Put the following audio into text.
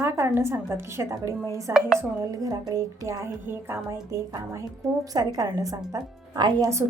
कारणं सांगतात की शेताकडे म्हैस आहे, सोनल घराकडे एकटी आहे, हे काम आहे, ते काम आहे, खूप सारे कारणं सांगतात. आई असो.